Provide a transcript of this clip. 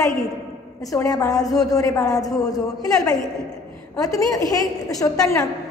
गीत, सोन्या बाळा झो झो रे बाळा झो झो, हे ललबाई. तुम्ही हे शोधताना.